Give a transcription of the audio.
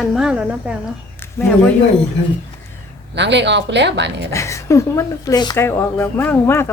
อันมาแล้วเนาะแป้งเนาะแม่บ่อยู่ หลังเลขออกไปแล้วบาดนี้ก็ได้ มันเลขไกลออกแล้วมากมาก.